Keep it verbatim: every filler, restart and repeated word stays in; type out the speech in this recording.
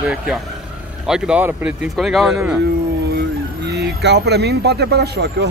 Vê aqui, ó. Olha que da hora, pretinho, ficou legal, né, meu? E, e carro pra mim não pode ter para-choque. Eu